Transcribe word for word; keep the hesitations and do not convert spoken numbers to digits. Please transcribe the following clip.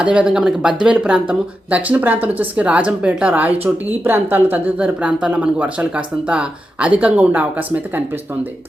అదేవిధంగా మనకి బద్వేలు ప్రాంతము, దక్షిణ ప్రాంతాలు వచ్చేసి రాజంపేట, రాయచోటి ఈ ప్రాంతాల్లో తదితర ప్రాంతాల్లో మనకు వర్షాలు కాస్తంత అధికంగా ఉండే అవకాశం అయితే కనిపిస్తుంది.